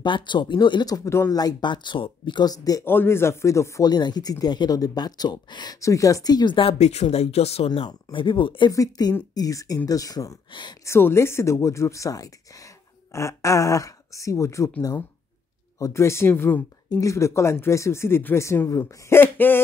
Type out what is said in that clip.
Bathtub. You know, a lot of people don't like bathtub because they're always afraid of falling and hitting their head on the bathtub. So you can still use that bedroom that you just saw now. My people, everything is in this room. So let's see the wardrobe side. See wardrobe now. Or dressing room. English people, they call it dressing room. See the dressing room.